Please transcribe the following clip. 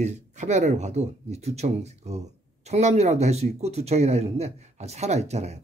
카메라를 봐도 이 두청, 그 청남류라도 할 수 있고 두청이라 했는데 아주 살아 있잖아요.